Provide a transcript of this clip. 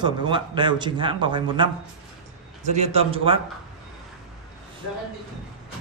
Phẩm phải không ạ? Đều chính hãng, bảo hành 1 năm. Rất yên tâm cho các bác.